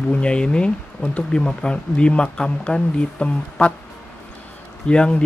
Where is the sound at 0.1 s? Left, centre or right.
Centre.